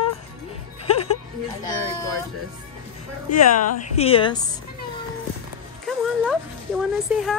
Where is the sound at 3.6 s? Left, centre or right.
Centre.